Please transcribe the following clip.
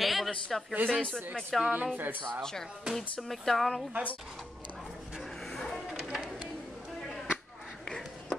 Able to stuff your face with McDonald's. Fair trial? Sure. Need some McDonald's?